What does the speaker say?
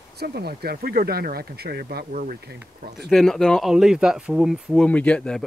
Something like that. If we go down there, I can show you about where we came across. Then I'll leave that for when we get there.